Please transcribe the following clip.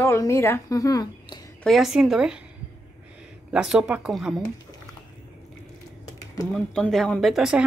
Mira, estoy haciendo, ¿ves? La sopa con jamón. Un montón de jamón. Ve todo ese.